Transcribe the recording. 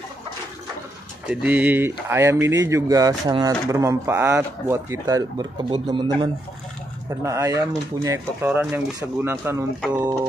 Jadi ayam ini juga sangat bermanfaat buat kita berkebun teman-teman, karena ayam mempunyai kotoran yang bisa gunakan untuk